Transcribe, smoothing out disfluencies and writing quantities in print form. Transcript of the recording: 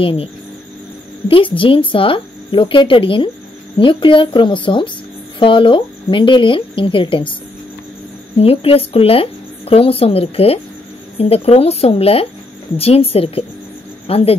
DNA. These genes are located in nuclear chromosomes, follow Mendelian inheritance. நியூக்ளியஸ்குள்ள chromosome இருக்கு. இந்த குரோமோசோம்ல jeans இருக்கு. அந்த